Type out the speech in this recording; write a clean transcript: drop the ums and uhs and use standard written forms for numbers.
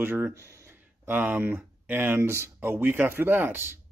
And a week after that,